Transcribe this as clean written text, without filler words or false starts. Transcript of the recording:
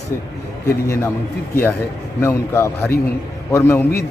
के लिए नामांकित किया है। मैं उनका आभारी हूँ और मैं उम्मीद।